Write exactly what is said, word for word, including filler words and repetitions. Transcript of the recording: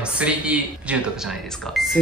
スリーピー住宅じゃないですか。